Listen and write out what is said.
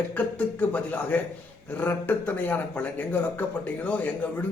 வெட்கத்துக்கு பதிலாக இரட்டத்தனையான பலன். எங்க வெக்கப்பட்டீங்களோ, எங்க